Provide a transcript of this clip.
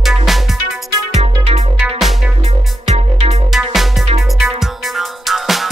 (no speech)